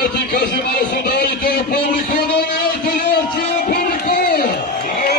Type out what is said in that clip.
Ti kaže malo su udaljite publiku, dobro večer, publiku!